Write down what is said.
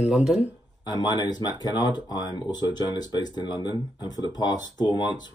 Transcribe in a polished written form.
In London. And my name is Matt Kennard. I'm also a journalist based in London. And for the past 4 months,